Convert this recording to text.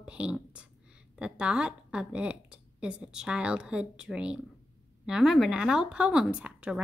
Paint. The thought of it is a childhood dream. Now remember, not all poems have to rhyme.